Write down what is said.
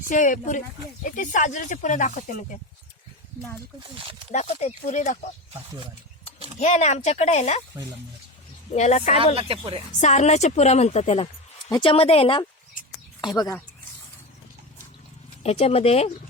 शेव पुरे ते साजराचे पुरे दाखवते मी, ते दाखवते, पुरे दाखव. हे आहे ना आमच्याकडे आहे ना, याला काय बोल, सारणाच्या पुऱ्या म्हणतात त्याला. ह्याच्यामध्ये आहे ना, हे बघा, ह्याच्यामध्ये.